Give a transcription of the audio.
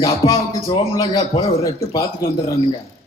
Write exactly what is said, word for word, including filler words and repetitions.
எங்க அப்பாவுக்கு சோமில்லைங்க, போய் ஒரு எட்டு பார்த்துட்டு வந்துடுறானுங்க.